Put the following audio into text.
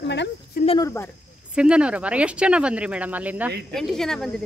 Madam, Sindhanur bar. Sindhanur bar. ಎಷ್ಟು ಜನ ಬಂದ್ರಿ ಮೇಡಮ್ ಅಲ್ಲಿಂದ? 8 ಜನ ಬಂದಿದ್ದೀವಿ.